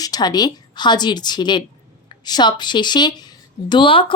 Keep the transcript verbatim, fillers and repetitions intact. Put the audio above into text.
অনুষ্ঠানে হাজির ছিলেন। সবশেষে দোয়া।